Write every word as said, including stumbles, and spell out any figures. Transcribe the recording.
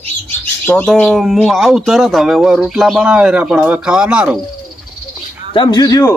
તો તો હું આવું તરત. હવે હવે રોટલા બનાવે રહ્યા, પણ હવે ખાવા ના રહું. ચમ, શું થયું?